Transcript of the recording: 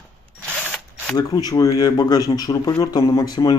Закручиваю я багажник шуруповертом на максимальную.